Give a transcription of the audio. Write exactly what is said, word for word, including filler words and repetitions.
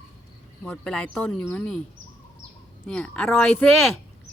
หมดไปหลายต้นอยู่มั้งนี่ เนี่ย อร่อยสิ